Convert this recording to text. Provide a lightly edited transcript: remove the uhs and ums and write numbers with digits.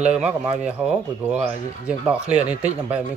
លើមកកុំឲ្យវាហូរពីព្រោះយើងដកឃ្លានេះតិចដើម្បីឲ្យមាន។